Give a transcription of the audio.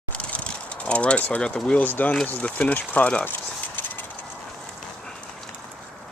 Alright, so I got the wheels done. This is the finished product.